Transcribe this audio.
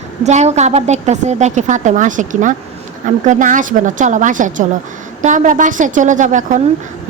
যাই হোক, আবার দেখতেছে, দেখে ফাতেমা আসে কিনা। আমি কই না আসবে না, চলো বাসায় চলো। তো আমরা বাসায় চলে যাবো এখন।